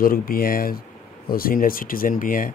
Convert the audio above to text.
बुज़ुर्ग भी हैं और सीनियर सिटीज़न भी हैं।